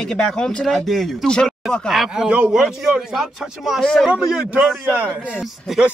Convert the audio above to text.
Take it back home tonight? I dare you. Chill the fuck out. Yo, word to yo, stop touching my hair. Remember your dirty ass. Your